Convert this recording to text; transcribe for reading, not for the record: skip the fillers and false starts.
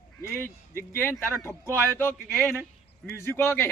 એ જગ્યાએ તારો ઠપકો આવ્યો તો કે ને મ્યુઝિક વાળો કે.